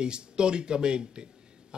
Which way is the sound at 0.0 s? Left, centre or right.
Right.